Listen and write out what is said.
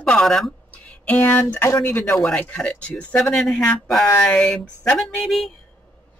Bottom, and I don't even know what I cut it to. 7.5 by 7 maybe?